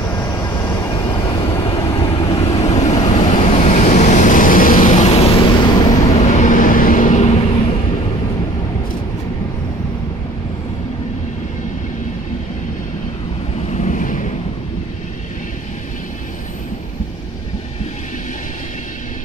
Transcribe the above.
(no speech)